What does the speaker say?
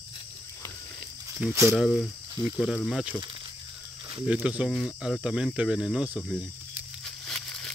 Un coral macho. Estos son altamente venenosos, miren.